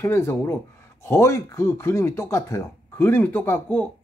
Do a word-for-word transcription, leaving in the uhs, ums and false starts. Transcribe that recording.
최면성으로 거의 그 그림이 똑같아요. 그림이 똑같고.